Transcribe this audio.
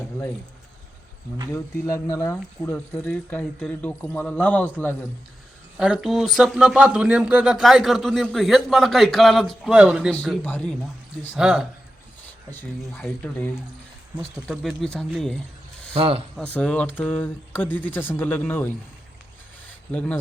झालेला आहे. म्हणले ती लग्नाला कुठं तरी काहीतरी डोकं मला लावावंच लागेल. अरे तू स्वप्न पाहतो नेमकं का काय करतो नेमकं, हेच मला काही कळालं तुझ्यावर नेमकं. अशी भारी आहे ना दिसायला. अशी हायटेड आहे, मस्त तब्येत बी चांगली आहे. असं वाटतं कधी तिच्या संग लग्न होईल, लग्न.